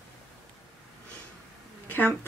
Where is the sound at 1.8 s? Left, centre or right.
Left.